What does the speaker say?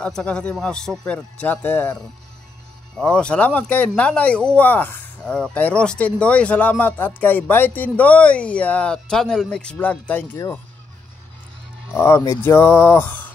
At saka sa ating mga super chatter. Oh, salamat kay Nanay Uwa, kay Rostin Doy, salamat, at kay Baitin Doy, Channel Mix Vlog, thank you. Oh, medyo